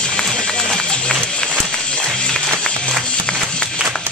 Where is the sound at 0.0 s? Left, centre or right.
Centre.